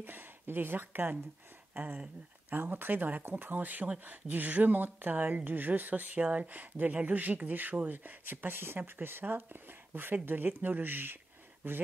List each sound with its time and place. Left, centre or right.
0.0 s speech: right
1.7 s a sound: right
2.5 s speech: right